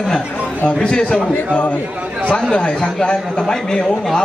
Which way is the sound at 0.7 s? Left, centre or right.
Centre.